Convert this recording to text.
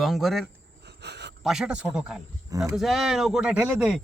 জঙ্গলের পাশে একটা ছোট খাল, নৌকোটা ঠেলে দে।